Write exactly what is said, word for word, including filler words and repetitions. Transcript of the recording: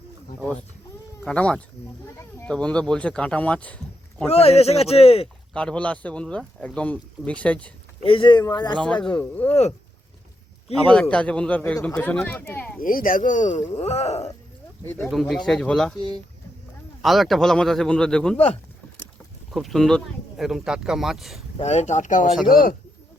অবশ্য কাঁটা মাছ। তো বন্ধুরা বলছে কাঁটা মাছ। ও, এসে গেছে। কাঠভোলা আসছে বন্ধুরা, একদম বিগ সাইজ। এই যে মাছ আসছে ভোলা মাছ। দেখো, ও কি গো? আবার একটা আছে বন্ধুরা একদম পেছনে। এই দেখো, ও, একদম বিগ সাইজ ভোলা। আরো একটা ভোলা মাছ আছে বন্ধুরা, দেখুন। বাহ, খুব সুন্দর একদম টাটকা মাছ। আরে টাটকা মাছ গো।